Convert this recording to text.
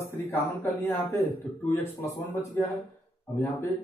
3 common कर लिया यहाँ पे, तो 2x plus 1 बच गया है। अब यहाँ पे।